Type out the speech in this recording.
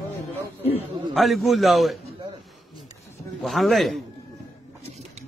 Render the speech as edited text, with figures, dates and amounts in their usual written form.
Cali Guudlaawe waxaan leeyahay.